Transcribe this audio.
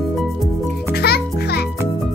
Quack, quack.